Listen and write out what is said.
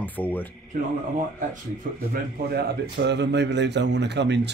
Forward. Do you know, I might actually put the REMPOD out a bit further. Maybe they don't want to come in